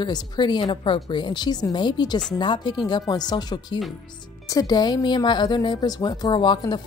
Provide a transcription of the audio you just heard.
Is pretty inappropriate, and she's maybe just not picking up on social cues. Today, me and my other neighbors went for a walk in the